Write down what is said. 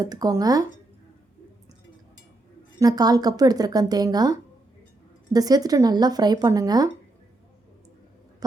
சேர்த்துக்கோங்க. நான் 1/4 கப்பு எடுத்திருக்கேன் தேங்காய். இதை சேர்த்துட்டு நல்லா ஃப்ரை பண்ணுங்கள்.